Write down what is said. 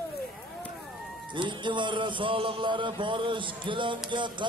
Keyingi marra solimlari borish gilamga.